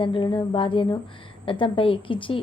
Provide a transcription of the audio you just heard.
తల్లిదండ్రులను, భార్యను రథంపై ఎక్కించి.